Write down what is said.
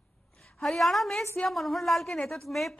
हरियाणा में सीएम मनोहर लाल के नेतृत्व में।